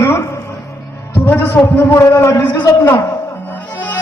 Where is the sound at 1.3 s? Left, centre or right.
Left.